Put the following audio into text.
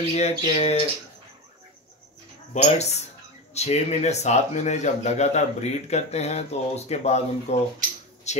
ये कि बर्ड्स 6 महीने 7 महीने जब लगातार ब्रीड करते हैं तो उसके बाद उनको 6।